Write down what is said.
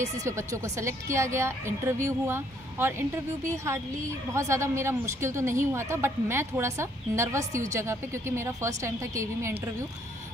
Basis पे बच्चों को सेलेक्ट किया गया, इंटरव्यू हुआ और इंटरव्यू भी हार्डली बहुत ज़्यादा मेरा मुश्किल तो नहीं हुआ था, बट मैं थोड़ा सा नर्वस थी उस जगह पे क्योंकि मेरा फर्स्ट टाइम था केवी में इंटरव्यू।